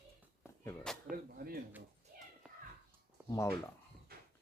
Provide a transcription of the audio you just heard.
हे बघा. खरंच भारी आहे ना. मावला.